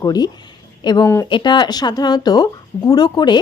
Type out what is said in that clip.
করি এবং এটা সাধারণত গুঁড়ো করে।